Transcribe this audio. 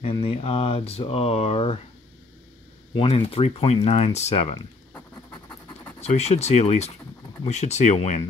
And the odds are 1 in 3.97. So we should see at least, we should see a win.